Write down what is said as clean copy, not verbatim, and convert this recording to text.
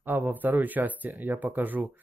А во второй части я покажу,